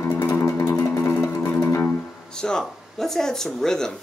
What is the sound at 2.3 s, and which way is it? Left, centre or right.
Speech, centre.